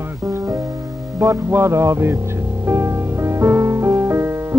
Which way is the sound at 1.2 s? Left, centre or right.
Right.